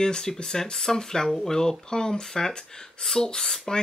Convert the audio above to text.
3%, sunflower oil, palm fat, salt, spice.